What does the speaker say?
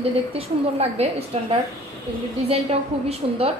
দেখতে সুন্দর লাগবে, স্ট্যান্ডার্ড, ডিজাইনটাও খুবই সুন্দর।